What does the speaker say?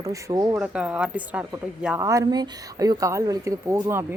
ஷோவோட ஆர்டிஸ்ட்டாக இருக்கட்டும், யாருமே ஐயோ கால் வலிக்குது போதும் அப்படின்னு.